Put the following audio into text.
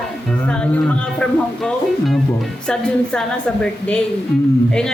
Sa yung mga from Hong Kong, Ano po? Sa June sana sa birthday. Eh.